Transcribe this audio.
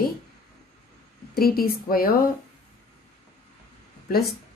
3t square plus.